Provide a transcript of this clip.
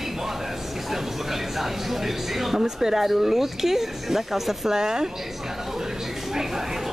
Vamos esperar o look da calça flare.